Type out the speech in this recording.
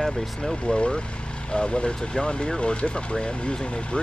Have a snowblower, whether it's a John Deere or a different brand, using a